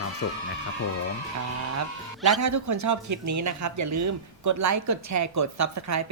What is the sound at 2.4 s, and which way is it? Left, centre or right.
Speech, right.